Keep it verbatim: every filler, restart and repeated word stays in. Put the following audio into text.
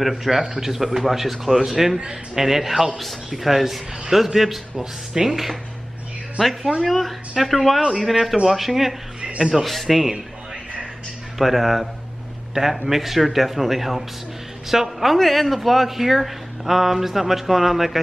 Bit of Dreft, which is what we wash his clothes in, and it helps because those bibs will stink like formula after a while, even after washing it, and they'll stain. But uh, that mixture definitely helps. So I'm gonna end the vlog here. Um, there's not much going on, like I